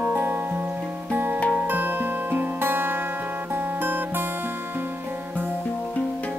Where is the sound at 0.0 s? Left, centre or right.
Right.